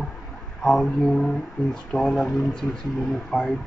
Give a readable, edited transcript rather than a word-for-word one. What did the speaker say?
How you install a WinCC Unified.